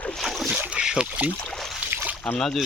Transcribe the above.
Shokpi. Amna ju.